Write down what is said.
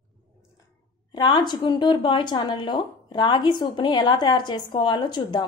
Raj Guntur bye ఛానల్లో రాగి సూప్ని ఎలా తయారు చేసుకోవాలో చూద్దాం.